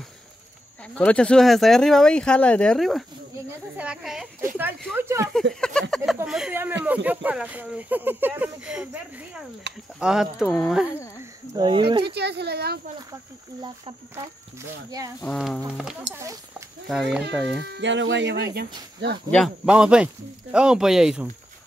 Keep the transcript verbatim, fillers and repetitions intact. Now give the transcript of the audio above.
Colocha, subes hasta allá arriba, ve y jala desde arriba. Y en eso se va a caer. Está el chucho. Es como eso ya me mordió para la crónica. Ustedes no me quieren ver, díganme. Ah, tu madre. Ahí ve. El chucho ya se lo llevan para la, la capital. Ya. Ah. Está bien, está bien. Ya lo voy a llevar ya. Ya, vamos pues. Vamos pues, Jason.